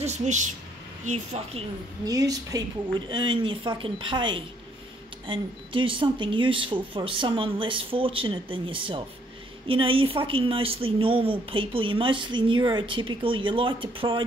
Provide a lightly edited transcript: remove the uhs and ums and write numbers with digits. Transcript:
Just wish you fucking news people would earn your fucking pay and do something useful for someone less fortunate than yourself. You know, you're fucking mostly normal people, you're mostly neurotypical, you like to pride